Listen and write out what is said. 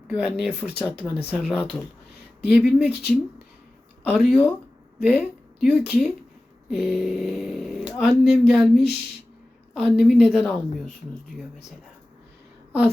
Güvenliğe fırça attım, hani sen rahat ol diyebilmek için arıyor ve diyor ki annem gelmiş, annemi neden almıyorsunuz diyor mesela.